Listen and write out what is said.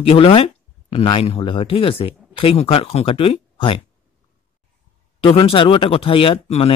কি হ'লে হয়? 9 হ'লে হয়, ঠিক আছে? সেই সংখ্যাটোৱেই হয়। তো ফ্ৰেণ্ডছ, আৰু এটা কথা ইয়াত মানে।